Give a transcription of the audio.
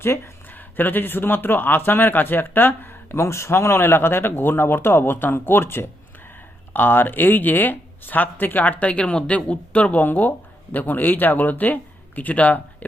সেটা হচ্ছে যে শুধুমাত্র আসামের কাছে একটা এবং সংলগ্ন এলাকাতে একটা ঘূর্ণাবর্ত অবস্থান করছে। আর এই যে 7 থেকে 8 তারিখের মধ্যে উত্তরবঙ্গ, দেখুন এই জায়গাগুলোতে কিছুটা।